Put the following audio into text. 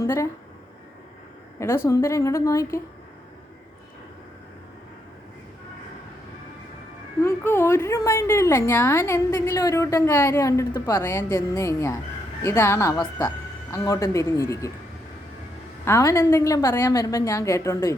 സുന്ദര, എടാ സുന്ദര, ഇങ്ങോട്ട് നോക്കി. നിങ്ങൾക്ക് ഒരു മൈൻഡും ഇല്ല. ഞാൻ എന്തെങ്കിലും ഒരു കൂട്ടം കാര്യം അവന്റെ അടുത്ത് പറയാൻ ചെന്ന് കഴിഞ്ഞാൽ ഇതാണ് അവസ്ഥ, അങ്ങോട്ടും തിരിഞ്ഞിരിക്കും. അവൻ എന്തെങ്കിലും പറയാൻ വരുമ്പം ഞാൻ കേട്ടോണ്ടും.